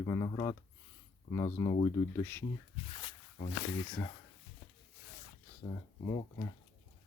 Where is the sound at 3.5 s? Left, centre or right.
Left.